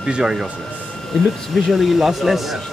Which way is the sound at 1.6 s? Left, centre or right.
Centre.